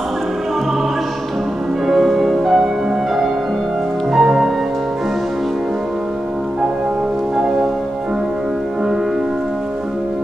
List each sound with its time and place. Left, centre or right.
1.9 s music: centre
4.1 s music: centre